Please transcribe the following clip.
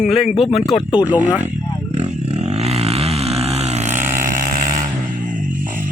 เร่งปุ๊บมันกดตูดลงนะ ใช่